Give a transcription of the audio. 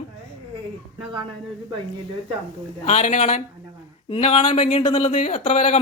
എന്നെ കാണാനൊരു ഭംഗിയില്ല, ഒരു ചന്തമില്ല. ആരെന്നെ കാണാൻ? എന്നെ കാണാൻ. ഇന്നെ കാണാൻ ഭംഗിയുണ്ടെന്നുള്ളത് എത്ര പേരെ.